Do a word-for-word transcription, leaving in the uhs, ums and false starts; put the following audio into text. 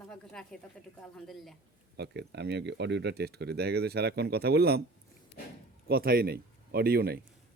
রাখে ততটুকু আলহামদুলিল্লাহ। ওকে, আমি অডিওটা টেস্ট করি। দেখা গেছে সারাক্ষণ কথা বললাম, কথাই নেই, অডিও নেই।